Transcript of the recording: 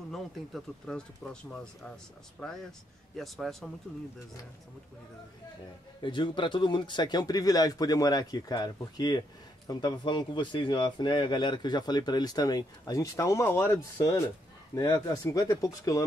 Não tem tanto trânsito próximo às praias, e as praias são muito lindas, né? São muito bonitas aqui. É. Eu digo pra todo mundo que isso aqui é um privilégio poder morar aqui, cara, porque, como eu tava falando com vocês em off, né? A galera que eu já falei pra eles também, a gente tá a uma hora de Sana, né? A 50 e poucos quilômetros.